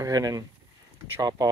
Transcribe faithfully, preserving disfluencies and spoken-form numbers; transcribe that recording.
Go ahead and chop off.